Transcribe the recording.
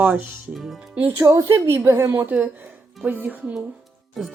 Нічого собі, бегемот позіхнув.